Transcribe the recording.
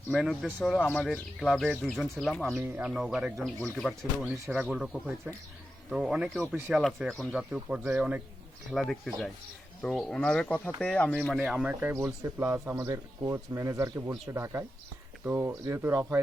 Main উদ্দেশ্য হলো আমাদের ক্লাবে দুইজন ছিলাম, আমি আর নওগাঁর একজন গোলকিপার ছিল, উনি সেরা গোলরক্ষক হয়েছে। তো অনেকে অফিসিয়াল আছে, এখন জাতীয় পর্যায়ে অনেক খেলা দেখতে যায়। তো ওনাদের কথাতে আমি মানে আমাকে বলছে, প্লাস আমাদের কোচ ম্যানেজারকে বলছে ঢাকায়। তো যেহেতু রাফায়েল।